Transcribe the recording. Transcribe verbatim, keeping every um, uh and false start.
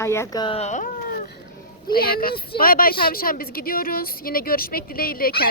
Ayaga. Ayaga. Bay bay tavşan, biz gidiyoruz. Yine görüşmek dileğiyle.